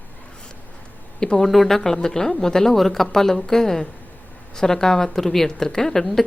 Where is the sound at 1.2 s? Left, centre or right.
Centre.